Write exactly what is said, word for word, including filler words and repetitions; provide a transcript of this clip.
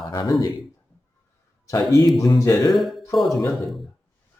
라는 얘기입니다. 자, 이 문제를 풀어주면 됩니다.